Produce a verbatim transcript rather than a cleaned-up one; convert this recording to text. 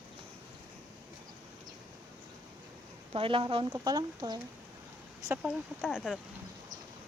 Pailang round ko pa lang to. Isa pa lang ata. Dalawa.